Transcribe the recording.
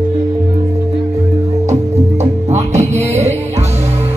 (no speech)